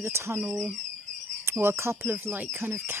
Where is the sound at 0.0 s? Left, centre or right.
Right.